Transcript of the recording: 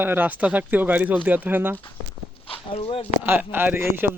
রাস্তা থাকতেও গাড়ি চলতে পারতেছে না। আর এইসব।